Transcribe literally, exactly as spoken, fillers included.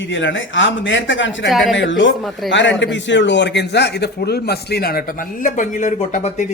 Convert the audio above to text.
Material ആണ്. ആ നേരത്തെ കാണിച്ച രണ്ടെണ്ണേ ഉള്ളൂ. ആ രണ്ട് പീസേ ഉള്ളൂ ഓർഗൻസ. ഇത് ഫുൾ മസ്ലിൻ ആണ് കേട്ടോ. നല്ല ഭംഗിയുള്ള ഒരു ഗൊട്ടപത്തി.